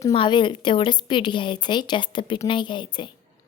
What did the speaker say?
Marvel तेवढंच पीठ घ्यायचं आहे, जास्त पीठ नाही घ्यायचं आहे.